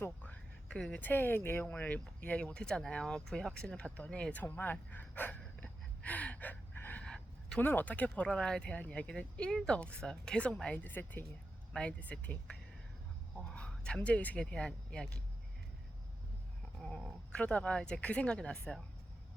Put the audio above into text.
그 책 내용을 이야기 못했잖아요. 부의 확신을 봤더니 정말 돈을 어떻게 벌어라에 대한 이야기는 1도 없어요. 계속 마인드 세팅이에요. 마인드 세팅. 잠재의식에 대한 이야기. 그러다가 이제 그 생각이 났어요.